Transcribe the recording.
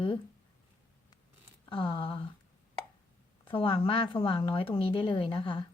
สว่างมากสว่างน้อยตรงนี้ได้เลยนะคะ